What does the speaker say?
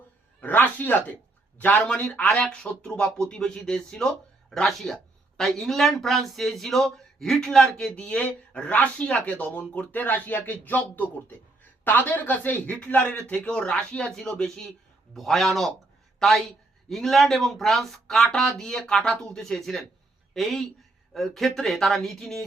রাশিয়াতে। জার্মানির আর এক শত্রু বা প্রতিবেশী দেশ ছিল রাশিয়া। তাই ইংল্যান্ড ফ্রান্স চেয়েছিল হিটলারকে দিয়ে রাশিয়াকে দমন করতে, রাশিয়াকে জব্দ করতে। তাদের কাছে হিটলারের থেকেও রাশিয়া ছিল বেশি ভয়ানক। তাই ইংল্যান্ড এবং ফ্রান্স কাটা দিয়ে কাটা তুলতে চেয়েছিলেন। এই ক্ষেত্রে তারা নীতি নিয়ে।